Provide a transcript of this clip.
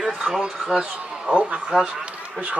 In het grote gras, hoge gras, verscholen.